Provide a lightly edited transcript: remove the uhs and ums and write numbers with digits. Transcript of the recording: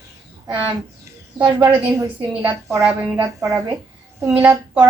10-12 দিন হয়েছে মিলাদ পড়াবে, মিলাদ পড়াবে। তো মিলাদ পড়া।